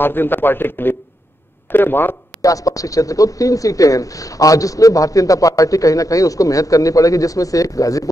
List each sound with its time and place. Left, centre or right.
0.0 s a man's voice: left
2.4 s speech: left